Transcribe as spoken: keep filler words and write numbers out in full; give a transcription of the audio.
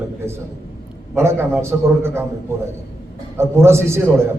लगते हैं सर। बड़ा काम है, आठ सौ करोड़ का काम है पूरा है और पूरा सी सी रोड है।